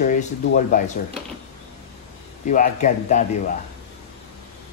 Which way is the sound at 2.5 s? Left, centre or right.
Centre.